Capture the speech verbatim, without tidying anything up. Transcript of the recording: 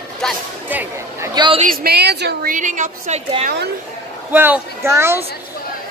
God dang it. Yo, these mans are reading upside down. Well, girls.